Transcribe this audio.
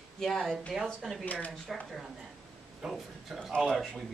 Yeah, Dale's gonna be our instructor on that. Oh, fantastic. I'll actually be.